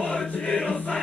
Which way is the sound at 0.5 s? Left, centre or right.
Left.